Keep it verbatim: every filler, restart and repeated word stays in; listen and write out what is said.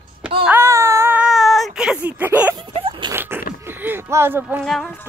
¡Oh! Casi tres. Bueno, supongamos que